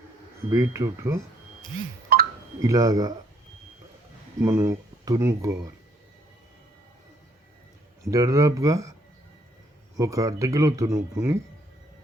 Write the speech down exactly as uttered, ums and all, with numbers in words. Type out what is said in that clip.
Beetroot ఇలాగా మనం తురుముకోవాలి. దాదాపుగా ఒక అర్ధ కిలో తురుముకుని.